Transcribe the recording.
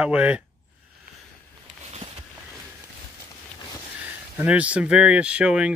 That way. And there's some various showings.